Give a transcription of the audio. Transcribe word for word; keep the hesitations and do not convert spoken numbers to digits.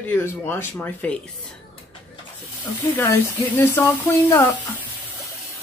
Do is wash my face. Okay, guys, getting this all cleaned up.